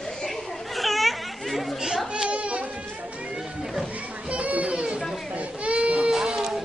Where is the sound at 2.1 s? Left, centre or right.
Right.